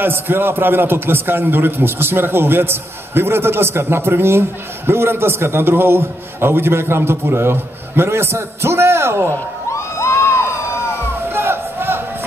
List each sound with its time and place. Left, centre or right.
0.0 s a man's voice: right
9.7 s crowd: left
11.3 s music: right